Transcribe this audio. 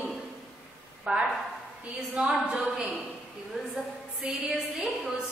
But he is not joking. He was seriously, he was